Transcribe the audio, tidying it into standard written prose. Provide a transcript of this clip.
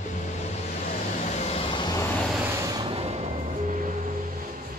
(no speech)